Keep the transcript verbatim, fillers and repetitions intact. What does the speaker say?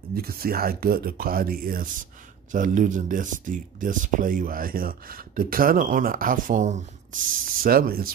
You can see how good the quality is. So losing this the display right here. The color on the iPhone seven is